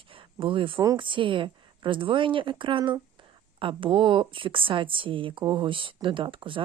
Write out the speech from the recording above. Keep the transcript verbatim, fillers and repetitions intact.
Були функції роздвоєння екрану або фіксації якогось додатку.